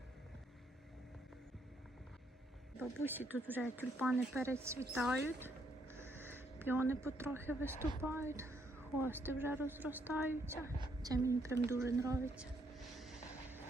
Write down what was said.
Бабусі тут вже тюльпани перецвітають, піони потрохи виступають, хости вже розростаються. Це мені прям дуже подобається.